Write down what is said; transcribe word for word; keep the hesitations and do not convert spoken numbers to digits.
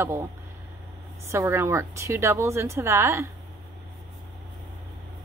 Double. So we're gonna work two doubles into that.